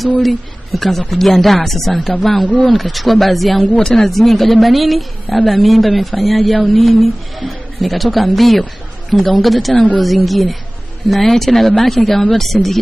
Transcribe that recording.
Nzuri. Nikaanza kujiandaa sasa, nikavaa nguo, nikachukua baadhi ya nguo tena zingine, nikajaba nini, labda mimba imefanyaje au nini. Nikatoka mbio, nikaongeza tena nguo zingine, na yeye tena baba yake nikamwambia tusindikize.